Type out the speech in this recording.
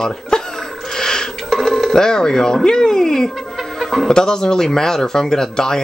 There we go. Yay! But that doesn't really matter if I'm gonna die.